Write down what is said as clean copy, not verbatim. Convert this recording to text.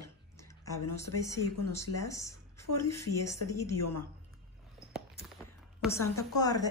Awe nos ta bai sigui ku nos lès for di Fiesta di Idioma. Bosan ta kòrda.